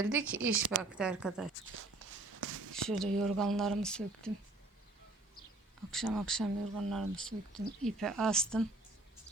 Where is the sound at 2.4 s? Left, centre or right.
Right.